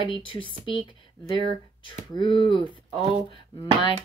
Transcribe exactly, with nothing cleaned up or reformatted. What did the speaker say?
Ready to speak their truth. Oh my.